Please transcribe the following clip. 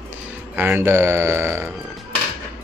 And.